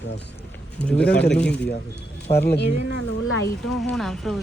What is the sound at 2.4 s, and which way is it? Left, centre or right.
Speech, left.